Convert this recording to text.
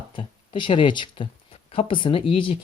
Attı. Dışarıya çıktı. Kapısını iyice.